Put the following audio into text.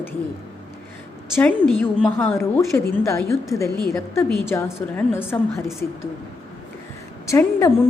ಚಂಡಿಯು ಮಹಾರೋಷದಿಂದ ಯುದ್ಧದಲ್ಲಿ ರಕ್ತಬೀಜಾಸುರನನ್ನು ಸಂಹರಿಸಿದ್ದು. ಚಂಡಮುಂಡ.